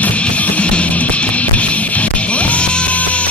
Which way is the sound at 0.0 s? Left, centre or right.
Left.